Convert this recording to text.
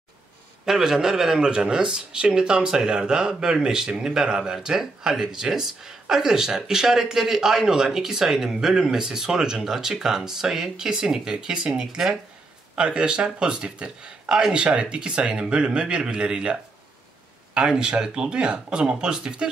Merhaba canlar, ben Emre Hocanız. Şimdi tam sayılarda bölme işlemini beraberce halledeceğiz. Arkadaşlar, işaretleri aynı olan iki sayının bölünmesi sonucunda çıkan sayı kesinlikle kesinlikle arkadaşlar pozitiftir. Aynı işaretli iki sayının bölümü birbirleriyle aynı işaretli oldu ya, o zaman pozitiftir.